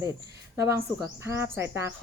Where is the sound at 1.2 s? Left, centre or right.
Centre.